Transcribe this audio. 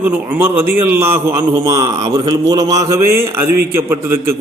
Umar ரதியல்லாஹு அன்ஹுமா அவர்கள் மூலமாகவே அறிவிக்கப்பட்டிருக்க.